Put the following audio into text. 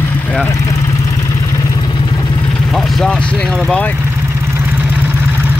Yeah. Hot start sitting on the bike.